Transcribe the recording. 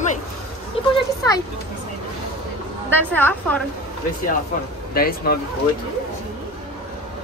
Mãe, e por onde é que sai? Deve ser lá fora. Vê se é lá fora. 10, 9, 8.